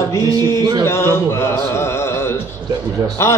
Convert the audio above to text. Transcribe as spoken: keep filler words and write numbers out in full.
Ty jsi přišel k tomu hlasu. To je úžasné.